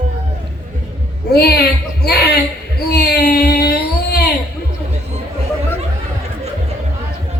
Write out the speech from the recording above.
Ngek, ngek, ngek.